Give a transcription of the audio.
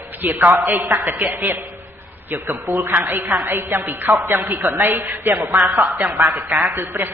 ព្យាករឯតតកៈទៀត ជាកំពូលខាងអីខាងអី ទាំងភិក្ខុ ទាំងភិក្ខុនី ទាំងឧបាសក ទាំងឧបាសិកា គឺព្រះ។